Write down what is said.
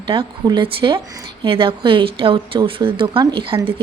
খুলেছে। এ দেখো, এইটা হচ্ছে ওষুধের দোকান। এখান থেকে।